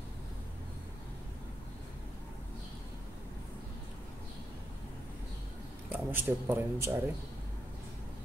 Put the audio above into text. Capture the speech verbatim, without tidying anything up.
ئەمە شتێک بپەڕێنین جارێ.